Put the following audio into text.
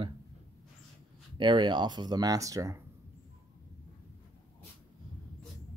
Area off of the master.